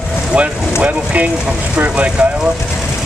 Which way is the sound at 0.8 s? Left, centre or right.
Right.